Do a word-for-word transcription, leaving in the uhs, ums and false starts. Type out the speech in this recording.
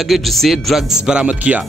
Luggage से drugs बरामद किया।